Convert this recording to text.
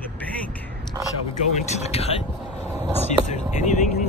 The bank. Shall we go into the cut? See if there's anything in